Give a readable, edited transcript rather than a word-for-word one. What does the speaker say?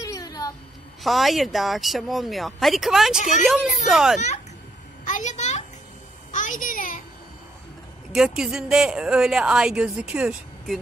Görüyorum. Hayır, daha akşam olmuyor. Hadi Kıvanç, geliyor musun? Bak. Anne bak. Ay dede. Gökyüzünde öyle ay gözükür.